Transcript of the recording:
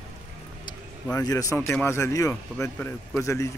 Lá na direção tem mais ali, ó. Coisa ali de